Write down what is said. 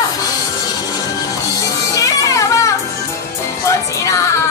是咧，好无？无钱啦。